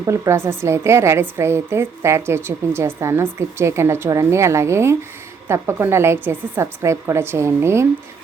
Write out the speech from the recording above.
Simple ప్రాసెస్లో అయితే radish fry అయితే తయారు చేసి చూపించేస్తాను. స్కిప్ చేయకుండా చూడండి. అలాగే తప్పకుండా లైక్ చేసి సబ్స్క్రైబ్ కూడా చేయండి.